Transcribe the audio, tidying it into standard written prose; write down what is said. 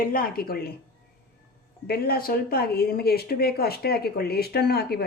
ಬೆಲ್ಲ ಹಾಕಿಕೊಳ್ಳಿ. ಬೆಲ್ಲ ಸ್ವಲ್ಪ ಹಾಕಿ, ನಿಮಗೆ ಎಷ್ಟು ಬೇಕೋ ಅಷ್ಟೇ ಹಾಕಿಕೊಳ್ಳಿ, ಎಷ್ಟನ್ನು ಹಾಕಿ.